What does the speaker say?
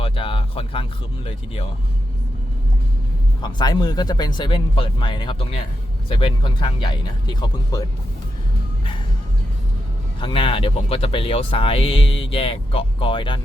ก็จะค่อนข้างครึ้มเลยทีเดียว ฝั่งซ้ายมือก็จะเป็นเซเว่นเปิดใหม่นะครับ ตรงเนี้ยเซเว่นค่อนข้างใหญ่นะที่เขาเพิ่งเปิด ข้างหน้าเดี๋ยวผมก็จะไปเลี้ยวซ้ายแยกเกาะกอยด้าน